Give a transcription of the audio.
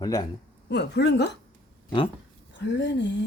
벌레 아니야? 뭐야, 벌레인가? 어? 벌레네.